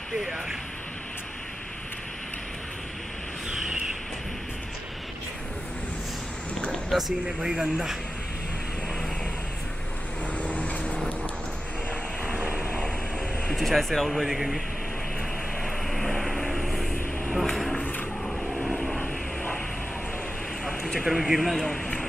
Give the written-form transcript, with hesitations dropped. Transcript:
यार। गंदा सीन है भाई, गंदा। पीछे शायद से राहुल भाई देखेंगे। आपके चक्कर में गिर ना जाऊँ।